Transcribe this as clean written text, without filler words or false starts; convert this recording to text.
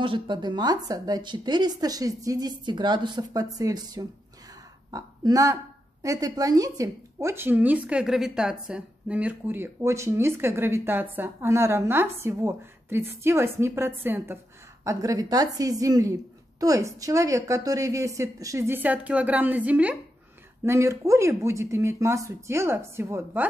Может подниматься до 460 градусов по Цельсию. На этой планете очень низкая гравитация. На Меркурии очень низкая гравитация. Она равна всего 38% от гравитации Земли. То есть человек, который весит 60 килограмм на Земле, на Меркурии будет иметь массу тела всего